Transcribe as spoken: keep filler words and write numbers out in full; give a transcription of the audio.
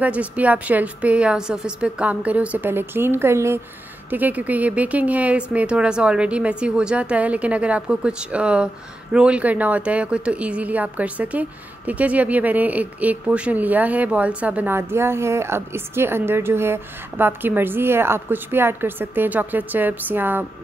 जिस भी आप शेल्फ़ पे या सरफेस पे काम करें, उसे पहले क्लीन कर लें, ठीक है, क्योंकि ये बेकिंग है, इसमें थोड़ा सा ऑलरेडी मेसी हो जाता है, लेकिन अगर आपको कुछ रोल करना होता है या कुछ तो इजीली आप कर सकें, ठीक है जी। अब ये मैंने एक एक पोर्शन लिया है, बॉल सा बना दिया है। अब इसके अंदर जो है, अब आपकी मर्ज़ी है, आप कुछ भी ऐड कर सकते हैं, चॉकलेट चिप्स या।